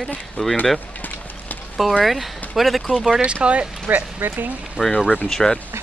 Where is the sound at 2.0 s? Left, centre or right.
Centre.